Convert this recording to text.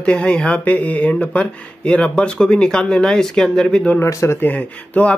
हैं यहाँ पे एंड पर ये रबर्स को भी निकाल लेना है, इसके अंदर भी दो नट्स रहते हैं। तो आप।